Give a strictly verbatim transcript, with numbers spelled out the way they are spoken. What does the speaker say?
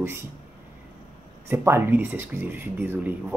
Aussi. C'est pas à lui de s'excuser, je suis désolé.